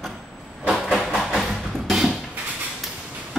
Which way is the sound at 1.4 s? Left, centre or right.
Centre.